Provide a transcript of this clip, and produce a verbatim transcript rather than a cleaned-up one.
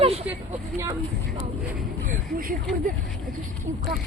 Się spodniami stało. Musi kurde, to jest piłka.